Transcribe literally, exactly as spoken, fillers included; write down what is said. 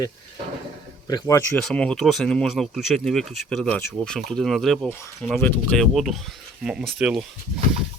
Прихвачує самого троса і не можна включити, не виключити передачу. В общем, туди надрипав, вона витолкає воду, м- мастило.